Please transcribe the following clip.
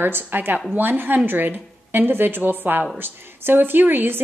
I got 100 individual flowers. So if you were using